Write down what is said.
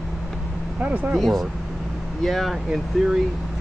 How does that work? Yeah, in theory,